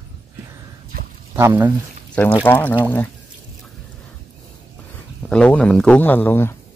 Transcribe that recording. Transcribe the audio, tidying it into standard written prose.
Thăm nữa xem có nữa không nha. Cái lú này mình cuốn lên luôn nha.